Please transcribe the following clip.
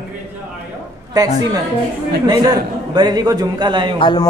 Taxi में। नहीं sir, Bareilly को झुमका लाए हूँ।